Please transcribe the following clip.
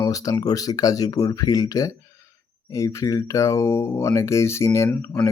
অবস্থান করছি কাজীপুর ফিল্ডে। এই ফিল্ডটাও অনেকেই চিনেন, অনেক।